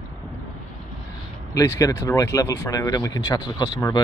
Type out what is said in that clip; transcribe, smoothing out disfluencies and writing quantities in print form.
At least get it to the right level for now, then we can chat to the customer about